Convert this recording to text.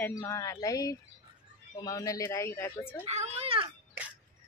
अनि म उहाँहरूलाई घुमाउन लिएर आइरहेको छु।